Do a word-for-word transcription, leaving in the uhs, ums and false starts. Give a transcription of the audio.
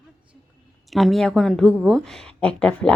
আমি এখন ঢুকবো একটা ফ্ল্যাট।